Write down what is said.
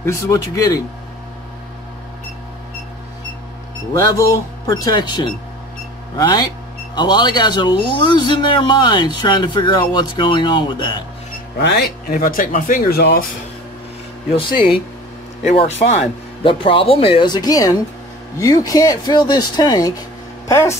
This is what you're getting. Level protection, right? A lot of guys are losing their minds trying to figure out what's going on with that, right? And if I take my fingers off, you'll see it works fine. The problem is, again, you can't fill this tank past